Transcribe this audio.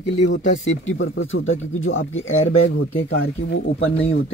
के लिए होता है, सेफ्टी पर्पस होता है, क्योंकि जो आपके एयर बैग होते हैं कार के वो ओपन नहीं होते।